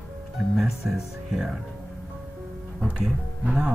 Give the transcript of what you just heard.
a message here. Okay, now.